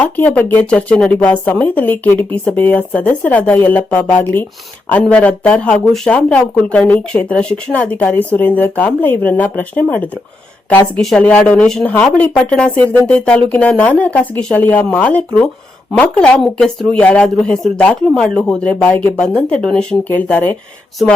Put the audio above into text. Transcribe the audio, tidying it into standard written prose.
ಬಾಕಿಯ ಬಗ್ಗೆ ಚರ್ಚೆ ನಡೆಯುವ ಸಮಯದಲ್ಲಿ ಕೆಡಿಪಿ ಸಭೆಯ ಸದಸ್ಯರಾದ ಯಲ್ಲಪ್ಪ ಬಾಗ್ಲಿ, ಅನ್ವರ್ ಅತ್ತಾರ್ ಹಾಗೂ ಶ್ಯಾಮರಾವ್ ಕುಲಕರ್ಣಿ ಕ್ಷೇತ್ರ ಶಿಕ್ಷಣಾಧಿಕಾರಿ ಸುರೇಂದ್ರ ಕಾಂಬ್ಳೆ ಇವರನ್ನ ಪ್ರಶ್ನೆ ಮಾಡಿದ್ರು. ಖಾಸಗಿ ಶಾಲೆಯ ಡೊನೇಷನ್ ಹಾವಳಿ ಪಟ್ಟಣ ಸೇರಿದಂತೆ ತಾಲೂಕಿನ ನಾನಾ ಖಾಸಗಿ ಶಾಲೆಯ ಮಾಲೀಕರು, ಮಕ್ಕಳ ಮುಖ್ಯಸ್ಥರು ಯಾರಾದರೂ ಹೆಸರು ದಾಖಲು ಮಾಡಲು ಹೋದ್ರೆ ಬಾಯಿಗೆ ಬಂದಂತೆ ಡೊನೇಷನ್ ಕೇಳ್ತಾರೆ. ಸುಮಾರು.